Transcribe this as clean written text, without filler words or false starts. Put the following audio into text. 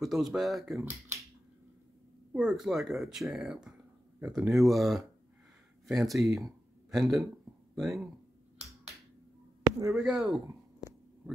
Put those back and works like a champ. Got the new fancy pendant thing. There we go. We're